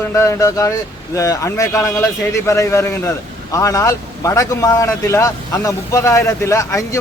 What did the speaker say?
அண்மை காலங்களில் செய்தி பரவி வருகின்றது. ஆனால் வடக்கு மாகாணத்தில் அந்த 30,000 5